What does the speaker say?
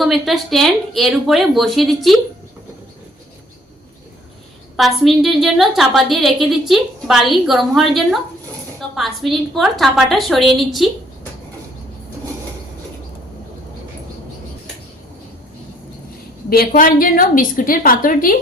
একটা স্ট্যান্ড এর উপরে বসিয়ে দিচ্ছি। 5 মিনিটের জন্য চাপা দিয়ে রেখে দিচ্ছি বালি গরম হওয়ার জন্য। তো 5 মিনিট পর চাপাটা সরিয়ে নিচ্ছি। বেক হওয়ার জন্য বিস্কুটের পাত্রটি